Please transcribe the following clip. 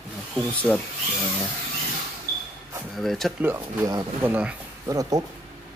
Khung sườn về chất lượng thì vẫn còn rất là tốt.